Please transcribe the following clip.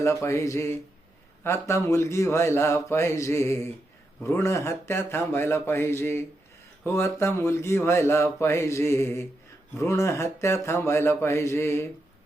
पाहिजे, आता मुलगी व्हायला पाहिजे, भ्रूण हत्या थांबायला पाहिजे. हो, आता मुलगी व्हायला पाहिजे, भ्रूण हत्या थांबायला पाहिजे.